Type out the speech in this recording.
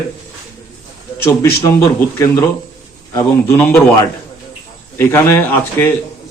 24 নম্বর booth কেন্দ্র এবং 2 নম্বর word, এখানে আজকে।